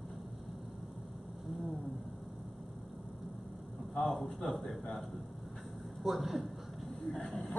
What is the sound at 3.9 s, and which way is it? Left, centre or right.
A man's voice, centre.